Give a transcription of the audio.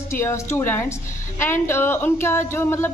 Students and उनका जो मतलब।